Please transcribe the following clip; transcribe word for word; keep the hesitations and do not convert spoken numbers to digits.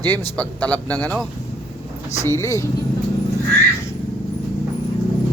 James, pagtalab ng ano, sili.